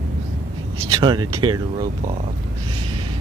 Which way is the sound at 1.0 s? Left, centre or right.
Centre.